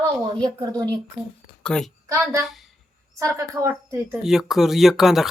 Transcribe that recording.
Acre 2 acre. काय? कांदा सारखा खा वाटतोय तर. एकर एक कांदा.